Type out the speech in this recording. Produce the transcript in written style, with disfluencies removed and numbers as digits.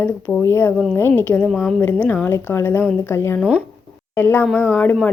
அதுக்கு போயே ஆகணுங்க. இன்றைக்கி வந்து மாமன் விருந்து, நாளைக்கு காலை தான் வந்து கல்யாணம். எல்லாமே ஆடு மாடு.